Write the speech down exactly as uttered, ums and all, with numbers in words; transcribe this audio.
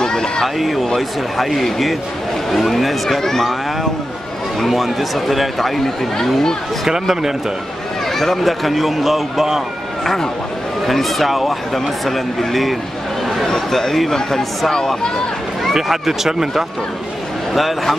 بالحي، ورئيس الحي جه والناس جت معاه، والمهندسة طلعت عينة البيوت. الكلام ده من إمتى؟ الكلام ده كان يوم الأربع، كان الساعة واحدة مثلا بالليل تقريبا، كان الساعة واحدة. في حد اتشال من تحت ولا؟ لا الحمد.